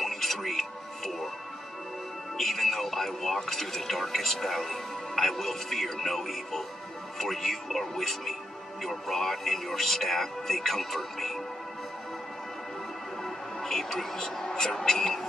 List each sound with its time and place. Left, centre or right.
0.0 s music: centre
2.3 s speech: centre
13.2 s speech: centre